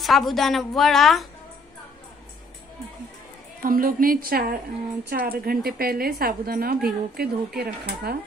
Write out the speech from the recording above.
साबूदाना वड़ा। हम लोग ने 4 घंटे पहले साबूदाना भिगो के धो के रखा था।